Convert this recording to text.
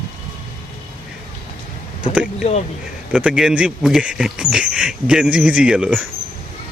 তো গেঞ্জি গেঞ্জি ভিজি গেল।